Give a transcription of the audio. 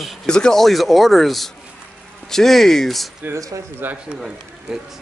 Look at all these orders. Jeez. Dude, this place is actually like, it's.